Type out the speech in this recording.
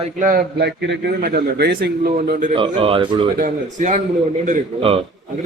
பைக்ல பிளாக் இருக்குது, மற்ற அந்த ரேசிங் ப்ளூ ஒன்று ஒன்று இருக்குது. அது blue. மற்ற அந்த சியான் ப்ளூ ஒன்று ஒன்று இருக்குது.